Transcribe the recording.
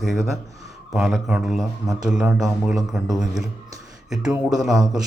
പ്രത്യേകത പാലക്കാടുള്ള മറ്റെല്ലാ ഡാമുകളും കണ്ടുവെങ്കിലും ഏറ്റവും കൂടുതൽ.